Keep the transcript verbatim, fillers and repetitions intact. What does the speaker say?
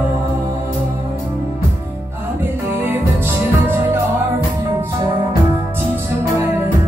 I believe the children are our future. Teach them well.